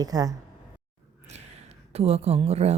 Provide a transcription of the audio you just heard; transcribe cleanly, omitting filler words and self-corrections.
ค่ะ ทัวร์ของเรา